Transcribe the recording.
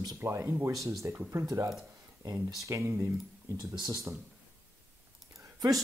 Supplier invoices that were printed out and scanning them into the system. First